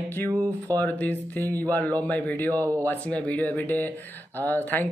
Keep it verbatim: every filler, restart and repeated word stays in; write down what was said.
Thank you for this thing. You are love my video, watching my video every day. Uh, thank.